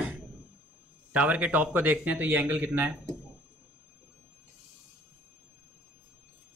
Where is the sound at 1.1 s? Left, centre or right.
Right.